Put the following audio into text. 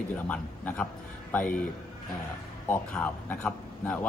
เยอรมันนะครับ ไป ออกข่าวนะครับนะว่า